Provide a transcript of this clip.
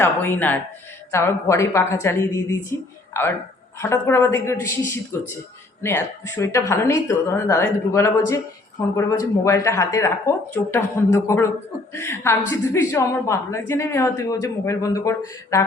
যাবোই না আর। তারপর ঘরেই পাখা চালিয়ে দিয়ে দিয়েছি। আবার হঠাৎ করে আবার দেখবি একটু শীত শীত করছে, মানে এত শরীরটা ভালো নেই তো। তোমাদের দাদাই দুপুরবেলা বলছে, ফোন করে বলছে মোবাইলটা হাতে রাখো, চোখটা বন্ধ করো। আমি বলছি তুমি আমার ভালো লাগছে না, আমি তুমি বলছে মোবাইল বন্ধ করো, রাখো।